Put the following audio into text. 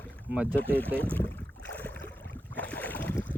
मज्जा तर येते.